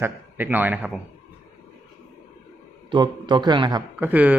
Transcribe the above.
สักเล็กน้อยนะครับผม ตัวเครื่องนะครับ ก็คือ